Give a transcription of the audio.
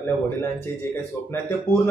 आपल्या वडिलांचे जे काही स्वप्न आहेत ते पूर्ण.